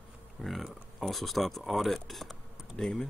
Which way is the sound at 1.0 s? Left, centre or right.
Centre.